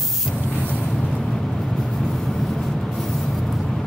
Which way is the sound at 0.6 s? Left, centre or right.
Left.